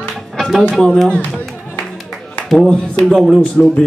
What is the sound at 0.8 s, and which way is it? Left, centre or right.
Speech, centre.